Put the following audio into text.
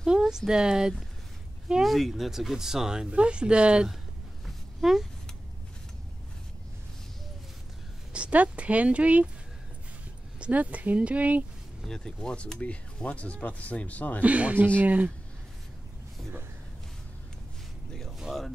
Who's that? Yeah. He's eating. That's a good sign. But Who's that? Huh? Is that Henry? Is that Henry? Yeah, I think Watts would be. Watts is about the same size. Watts is, Yeah. They got a lot of